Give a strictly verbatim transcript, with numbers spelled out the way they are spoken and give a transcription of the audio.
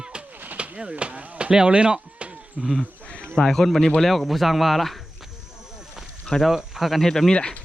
แล้วเลยเนาะ อืมหลายคนบัดนี้บ่แล้วกับบ่สร้างว่าละ เขาจะพากันเฮ็ดแบบนี้แหละ